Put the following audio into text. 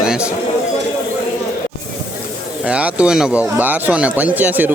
80. આ તુવેરનો ભાવ 1285.